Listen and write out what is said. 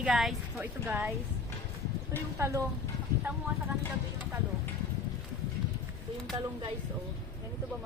Guys, so ito guys. Ito yung talong. Pakita mo nga sa kanila yung talong. Ito yung talong guys, oh. Ganito ba?